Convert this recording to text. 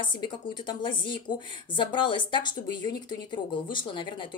себе какую-то там лазейку, забралась так, чтобы ее никто не трогал. Вышла, наверное,